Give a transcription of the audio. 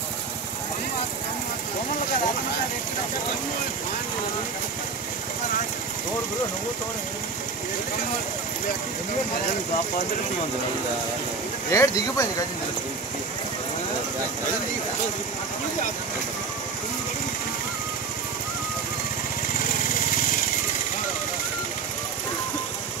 ఏడు దిగిపోయింది గజేంద్ర.